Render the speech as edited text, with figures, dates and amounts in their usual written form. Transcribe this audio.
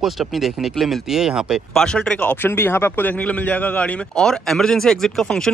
Stepney देखने के लिए मिलती है। यहाँ पे पार्सल ट्रे का ऑप्शन भी यहाँ पे आपको देखने के लिए मिल जाएगा गाड़ी में, और इमरजेंसी एग्जिट का फंक्शन।